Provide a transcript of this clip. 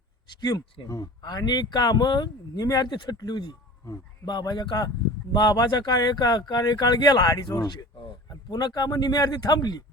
Scheme आणि कामं निम्या अर्धी थटली होती. बाबाचा कार्यकाळ गेला 2.5 वर्ष आणि पुन्हा कामं निम्या अर्धी थांबली.